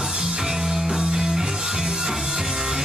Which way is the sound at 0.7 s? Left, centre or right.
Right.